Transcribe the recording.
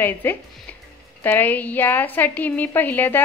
करायचे. तर यासाठी मी पहिल्यांदा.